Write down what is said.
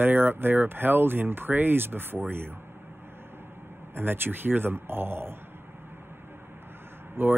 They are upheld in praise before you, and that you hear them all. Lord,